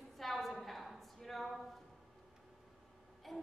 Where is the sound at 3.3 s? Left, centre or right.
Centre.